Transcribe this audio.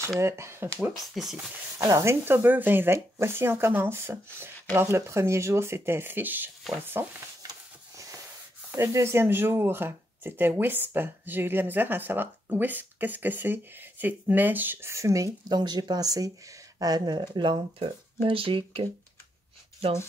Oups, ici. Alors, Inktober 2020, voici, on commence. Alors, le premier jour, c'était Fish, poisson. Le deuxième jour, c'était Wisp. J'ai eu de la misère à savoir, Wisp, qu'est-ce que c'est? C'est mèche fumée. Donc, j'ai pensé à une lampe magique. Donc,